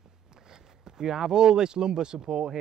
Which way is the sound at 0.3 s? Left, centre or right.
Centre.